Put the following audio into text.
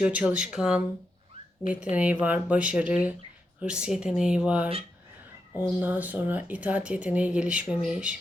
Çalışkan yeteneği var, başarı, hırs yeteneği var. Ondan sonra itaat yeteneği gelişmemiş.